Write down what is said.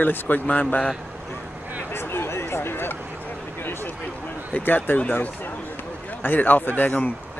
Barely squeaked mine by. It got through though. I hit it off the daggum.